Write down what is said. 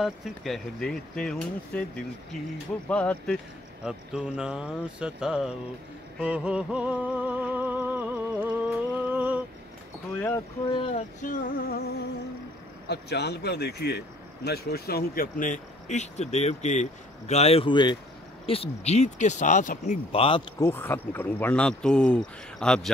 कह लेते उनसे दिल की वो बात, अब तो ना सताओ। हो, खोया खोया चांद। अब चांद पर देखिए, मैं सोचता हूँ कि अपने इष्ट देव के गाए हुए इस गीत के साथ अपनी बात को ख़त्म करूं, वरना तो आप।